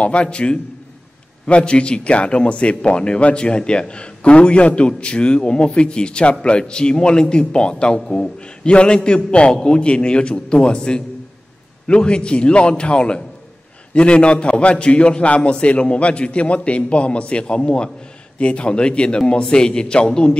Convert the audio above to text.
Vajtswv. Vajtswv tsis kam rau Mauxes pom nws. Vajtswv hais tias, kuv yog tus Tswv uas muaj hwj chim tshaj plaws, tsis muaj leej twg pom tau kuv. Yog leej twg pom kuv ces nws yuav tsum tuag xwb. Lub hwj chim loj dhau lawm. Yog li no thaum Vajtswv yuav hla Mauxes los mus, Vajtswv thiaj muab tes npog Mauxes qhov muag. Ces thaum ntawd ces ntawm Mauxes ces tsaus ntuj nti.